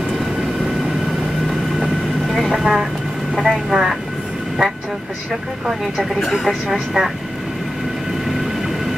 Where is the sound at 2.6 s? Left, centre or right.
Centre.